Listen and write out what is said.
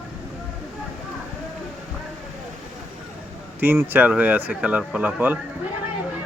3-4 হয়ে আছে খেলার ফলাফল।